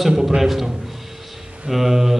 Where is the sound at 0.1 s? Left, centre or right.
Centre.